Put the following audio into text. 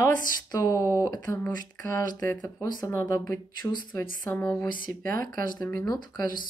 Что это может каждый, это просто надо быть, чувствовать самого себя каждую минуту, каждую.